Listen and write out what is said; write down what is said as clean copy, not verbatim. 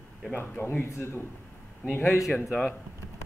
有没有荣誉制度？你可以选择。